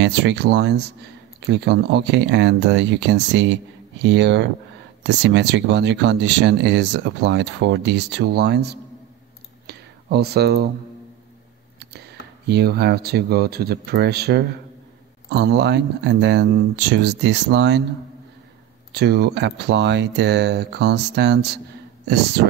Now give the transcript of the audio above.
Symmetric lines. Click on OK, and you can see here the symmetric boundary condition is applied for these two lines. Also, you have to go to the pressure online and then choose this line to apply the constant stress.